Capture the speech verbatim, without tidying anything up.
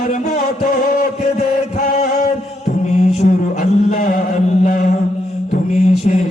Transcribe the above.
মতো কে দেখার। তুমি শুরু আল্লাহ আল্লাহ, তুমি শেষ।